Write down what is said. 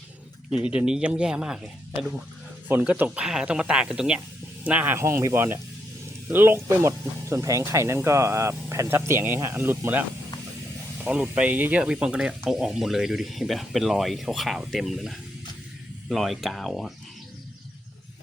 อยู่เดี๋ยวนี้ย่ำแย่มากเลยแล้วดูฝนก็ตกผ้าก็ต้องมาตากกันตรงเนี้ย หน้าห้องพี่บอลเนี่ย ลกไปหมดส่วนแผงไข่นั่นก็แผ่นซับเสียงเองฮะหลุดหมดแล้ว พอหลุดไปเยอะๆพี่ปอนก็เลยเอาออกหมดเลยดูดิเห็นไหมเป็นรอยขาวๆเต็มเลยนะ รอยกาวอะ